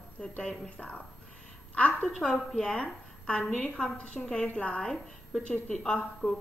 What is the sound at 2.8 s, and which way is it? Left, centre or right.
A woman's voice, left.